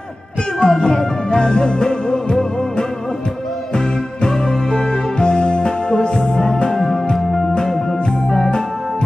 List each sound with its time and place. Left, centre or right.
0.6 s music: left
4.3 s music: left
8.3 s organ: left